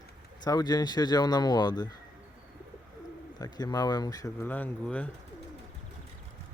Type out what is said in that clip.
Cały dzień siedział na młodych. Takie małe mu się wylęgły.